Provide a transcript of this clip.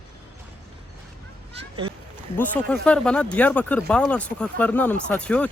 Bu sokaklar bana Diyarbakır Bağlar sokaklarını anımsatıyor.